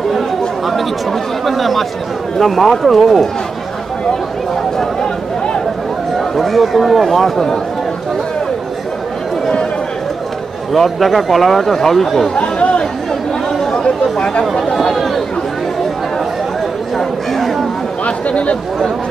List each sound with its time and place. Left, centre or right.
1.4 s speech: centre
4.7 s a sound: centre
6.1 s speech: centre
10.7 s speech: centre
12.4 s chatter: left
13.5 s chatter: centre
14.1 s speech: left
14.7 s speech: centre
16.9 s chatter: centre
18.0 s speech: left